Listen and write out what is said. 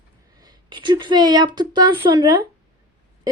Küçük F yaptıktan sonra.